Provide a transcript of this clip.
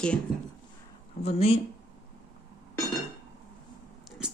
Вони.